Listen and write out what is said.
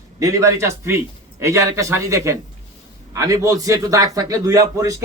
Delivery charge free. এই যে আরেকটা শাড়ি দেখেন, আমি বলছি একটু দাগ থাকলে ধুইয়া পরিষ্কার।